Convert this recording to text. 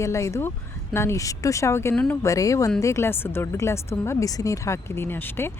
ಎಲ್ಲ ಇದು ನಾನು ಇಷ್ಟು ಶಾವಿಗೆನೂ ಬರೇ ಒಂದೇ ಗ್ಲಾಸ್, ದೊಡ್ಡ ಗ್ಲಾಸ್ ತುಂಬ ಬಿಸಿ ನೀರು ಹಾಕಿದ್ದೀನಿ ಅಷ್ಟೇ.